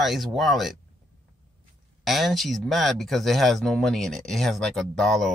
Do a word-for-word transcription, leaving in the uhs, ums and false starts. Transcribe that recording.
Wallet. And she's mad because it has no money in it. It has like a dollar.